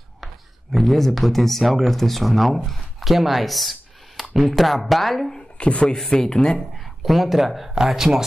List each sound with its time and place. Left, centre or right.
0.2 s speech: centre
5.6 s speech: left
6.0 s speech: centre
7.0 s speech: centre